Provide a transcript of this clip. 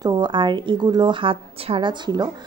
তো আর এগুলো হাত ছাড়া ছিল।